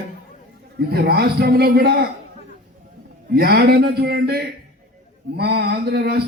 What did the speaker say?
ఇది రాష్ట్రంలో కూడా ఏడన్నా చూడండి, మా ఆంధ్ర రాష్ట్రం.